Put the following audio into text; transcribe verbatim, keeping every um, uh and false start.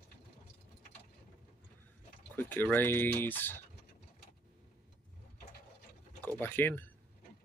Quick erase. Go back in.